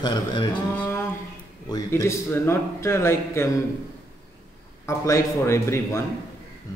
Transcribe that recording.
Kind of energies? What do you think? It is not like applied for everyone.